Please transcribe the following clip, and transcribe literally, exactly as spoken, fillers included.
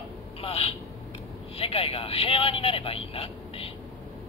まあ、世界が平和になればいいなって。